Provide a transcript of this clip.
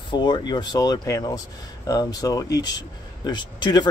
For your solar panels. So there's two different